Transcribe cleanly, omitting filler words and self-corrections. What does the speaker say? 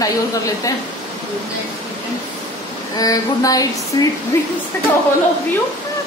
और कर लेते हैं। Good night sweet dreams all of you.